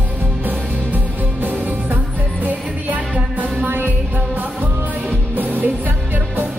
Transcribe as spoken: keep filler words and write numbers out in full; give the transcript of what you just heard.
Солнце светит ярко над моей головой, летят верхом.